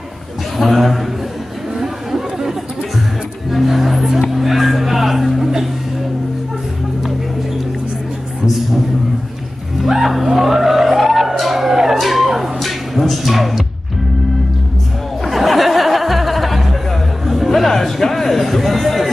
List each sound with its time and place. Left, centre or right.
0.6 s a man's voice: centre
1.8 s chatter: centre
3.4 s music: centre
4.3 s a sound: centre
9.8 s music: centre
15.2 s a sound: centre
17.3 s music: centre